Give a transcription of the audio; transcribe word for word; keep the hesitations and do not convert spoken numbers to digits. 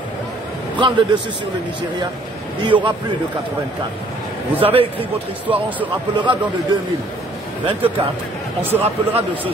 Prendre le dessus sur le Nigeria, il n'y aura plus de quatre-vingt-quatre. Vous avez écrit votre histoire, on se rappellera dans le deux mille vingt-quatre, on se rappellera de ce